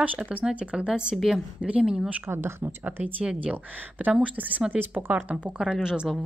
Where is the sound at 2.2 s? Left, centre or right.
Right.